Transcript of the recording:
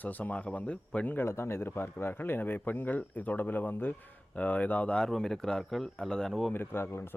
விசேஷமாக வந்து பெண்களை தான் எதிர்பார்க்கிறார்கள். எனவே பெண்கள் இது தொடர்பில் வந்து ஏதாவது ஆர்வம் இருக்கிறார்கள் அல்லது அனுபவம் இருக்கிறார்கள் என்று.